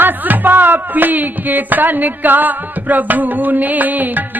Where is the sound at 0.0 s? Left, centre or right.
Right.